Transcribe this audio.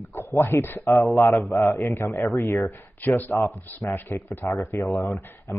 quite a lot of income every year just off of Smashcake photography alone.